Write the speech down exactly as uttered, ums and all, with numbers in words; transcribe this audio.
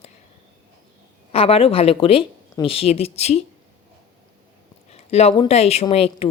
আবারও ভালো করে মিশিয়ে দিচ্ছি। লবণটা এই সময় একটু।